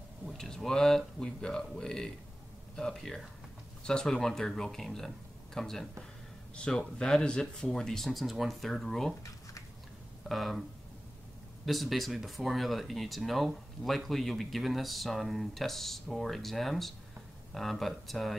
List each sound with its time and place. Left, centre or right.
0.2 s a man's voice: centre
10.2 s speech: centre
11.6 s speech: centre